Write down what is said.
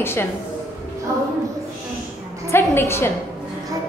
Technician. Technician.